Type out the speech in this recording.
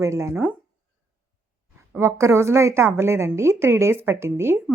వెళ్ళాను. ఒక్క రోజులో అయితే అవ్వలేదండి, 3 డేస్ పట్టింది.